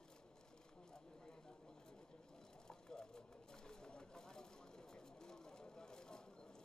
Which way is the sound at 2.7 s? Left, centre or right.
Centre.